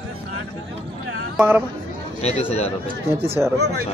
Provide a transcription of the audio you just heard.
मांग रहा? 35,000 रुपये। 35,000 रुपये।